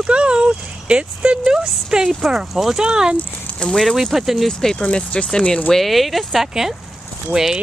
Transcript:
Go. It's the newspaper. Hold on. And where do we put the newspaper, Mr. Simeon? Wait a second. Wait.